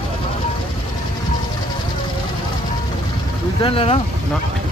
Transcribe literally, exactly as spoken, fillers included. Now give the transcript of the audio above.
लेना ना।